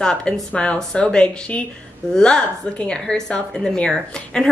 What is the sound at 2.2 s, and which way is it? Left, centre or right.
Speech, centre.